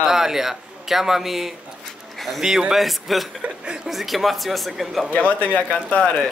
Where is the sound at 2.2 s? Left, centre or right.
Centre.